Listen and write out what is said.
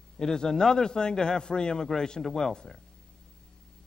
It is another thing to have free immigration to welfare.